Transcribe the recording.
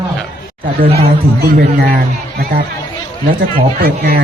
จะเดินทางถึงบริเวณงานนะครับ แล้วจะขอเปิดงาน